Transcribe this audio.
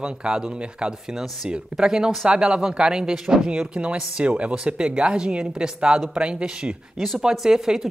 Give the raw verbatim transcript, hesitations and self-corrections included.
Alavancado no mercado financeiro. E para quem não sabe, alavancar é investir um dinheiro que não é seu, é você pegar dinheiro emprestado para investir. Isso pode ser feito